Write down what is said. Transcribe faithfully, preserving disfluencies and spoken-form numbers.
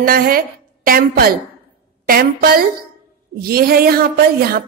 है temple, temple ये है यहाँ पर, यहाँ।